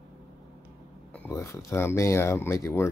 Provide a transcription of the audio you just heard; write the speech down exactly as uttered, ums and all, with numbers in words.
But for the time being, I'll make it work.